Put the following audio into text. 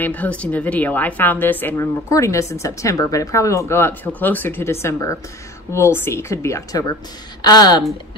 I'm posting the video. I found this and I'm recording this in September, but it probably won't go up till closer to December. We'll see. Could be October.